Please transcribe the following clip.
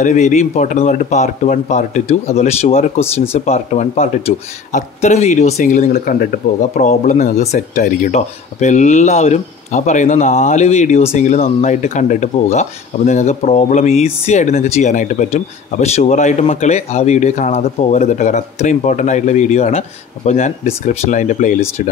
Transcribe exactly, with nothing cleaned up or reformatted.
Very important എന്ന് പറഞ്ഞിട്ട് part one, part two, അതുപോലെ sure questions part one, part two, അത്തരം വീഡിയോസെങ്കിലും നിങ്ങൾ കണ്ടിട്ട് പോവുക. പ്രോബ്ലം നിങ്ങൾക്ക് സെറ്റായിരിക്കും കേട്ടോ. അപ്പോൾ എല്ലാവരും ആ പറയുന്ന നാല് വീഡിയോസെങ്കിലും നന്നായിട്ട് കണ്ടിട്ട് പോവുക. അപ്പോൾ നിങ്ങൾക്ക് പ്രോബ്ലം ഈസി ആയിട്ട് നിങ്ങൾക്ക് ചെയ്യാനായിട്ട് പറ്റും. അപ്പോൾ ഷുവറായിട്ട് മക്കളെ ആ വീഡിയോ കാണാതെ പോകരുത് കേട്ടോ, കാരണം അത്ര ഇമ്പോർട്ടൻ്റ് ആയിട്ടുള്ള വീഡിയോ ആണ്. അപ്പോൾ ഞാൻ ഡിസ്ക്രിപ്ഷനിൽ അതിൻ്റെ പ്ലേലിസ്റ്റ് ഇടാം.